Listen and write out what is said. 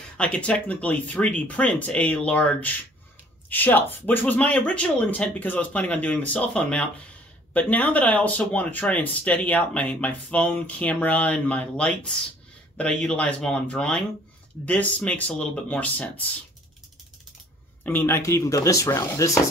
I could technically 3D print a large shelf, which was my original intent because I was planning on doing the cell phone mount. But now that I also want to try and steady out my phone camera and my lights that I utilize while I'm drawing, this makes a little bit more sense. I mean, I could even go this route. This is